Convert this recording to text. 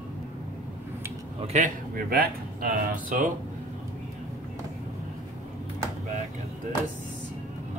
Okay, we're back. So back at this.